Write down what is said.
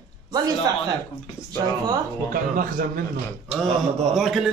ظل يفعفع. شايفه؟ وكان المخزن منه. هذاك اللي.